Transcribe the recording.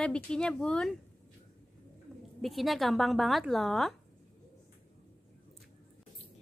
Bikinnya, Bun. Bikinnya gampang banget loh.